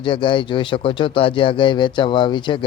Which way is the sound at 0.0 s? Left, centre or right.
Left.